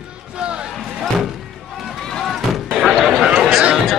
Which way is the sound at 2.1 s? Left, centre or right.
Centre.